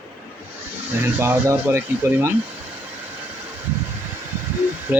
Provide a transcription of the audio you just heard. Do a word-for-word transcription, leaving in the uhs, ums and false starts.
দেখেন পাওয়ার দেওয়ার পরে কি পরিমাণ।